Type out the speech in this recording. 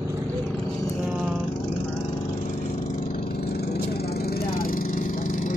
Grabe.